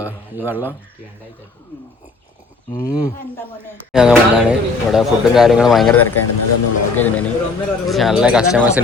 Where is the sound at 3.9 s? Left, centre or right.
Centre.